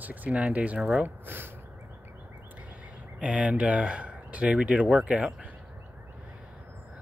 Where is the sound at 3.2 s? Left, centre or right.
Centre.